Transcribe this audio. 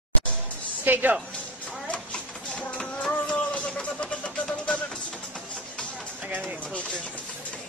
Okay, go. I gotta get closer.